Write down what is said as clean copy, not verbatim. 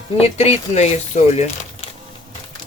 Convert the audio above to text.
Нітритної солі.